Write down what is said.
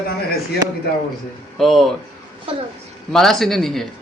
তানে খেসিয়াও কিতা করছে। ও, মারা চিনে নি হে?